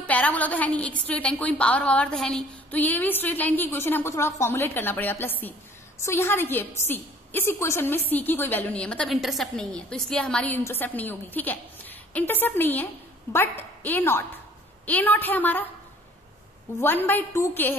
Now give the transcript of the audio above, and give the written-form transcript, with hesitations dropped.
Parabola तो है नहीं, एक स्ट्रेट लाइन, कोई पावर वावर तो है नहीं, तो ये भी स्ट्रेट लाइन की इक्वेशन हमको थोड़ा फॉर्मुलेट करना पड़ेगा, प्लस सी। सो यहाँ देखिए सी, इस इक्वेशन में सी की कोई वैल्यू नहीं है, मतलब इंटरसेप्ट नहीं है, तो इसलिए हमारी इंटरसेप्ट नहीं होगी, ठीक है, इंटरसेप्ट नहीं है, but a not है हमारा 1/2 के है।